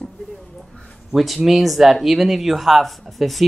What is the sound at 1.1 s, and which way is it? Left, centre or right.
Speech, centre.